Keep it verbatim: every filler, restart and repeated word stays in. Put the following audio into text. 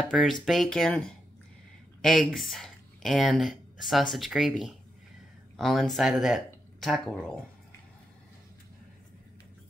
Peppers, bacon, eggs, and sausage gravy, all inside of that taco roll.